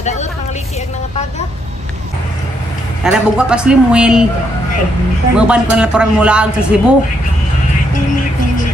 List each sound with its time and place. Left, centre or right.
0.0 s vehicle: centre
3.0 s speech: centre
5.3 s speech: centre